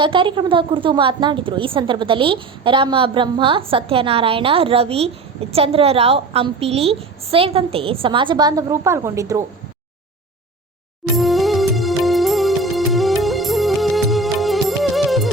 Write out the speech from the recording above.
ಕಾರ್ಯಕ್ರಮದ ಕುರಿತು ಮಾತನಾಡಿದರು. ಈ ಸಂದರ್ಭದಲ್ಲಿ ರಾಮ ಬ್ರಹ್ಮ, ಸತ್ಯನಾರಾಯಣ, ರವಿ ಚಂದ್ರರಾವ್ ಅಂಪಿಲಿ ಸೇರಿದಂತೆ ಸಮಾಜ ಬಾಂಧವರು ಪಾಲ್ಗೊಂಡಿದ್ದರು.